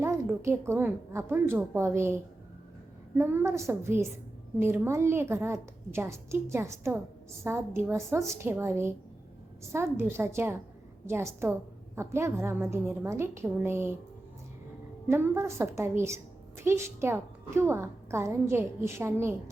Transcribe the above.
डोके करून आपण झोपावे. नंबर 26, निर्माल्य घरात जास्तीत जास्त 7 दिवसच ठेवावे. 7 दिवसाच्या जास्त आपल्या घरामध्ये निर्माल्य ठेवू नये. Number 27, fish tank किंवा कारंजे ईशान्य.